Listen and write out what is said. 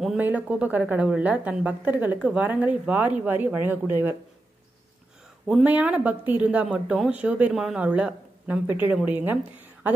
உண்மையில் கோபக்கார கடவுளில் தன் பக்தர்களுக்கு வரங்களை வாரி வாரி வழங்கக்கூடியவர். உண்மையான பக்தி இருந்தால் மட்டும் சிவபெருமானின் அருளை நம்ம பெற்றிட முடியுங்க.